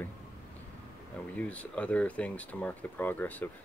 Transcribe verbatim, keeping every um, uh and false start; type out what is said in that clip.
And we use other things to mark the progress of.